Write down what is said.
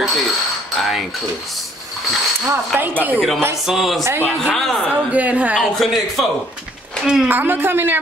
I ain't cuss. Oh, thank you. About to get on my son's behind. So good, huh? On Connect 4. I'ma come in there.